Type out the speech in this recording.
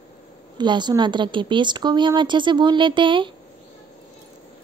लहसुन अदरक के पेस्ट को भी हम अच्छे से भून लेते हैं।